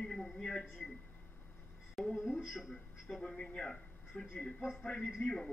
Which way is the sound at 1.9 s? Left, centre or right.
Centre.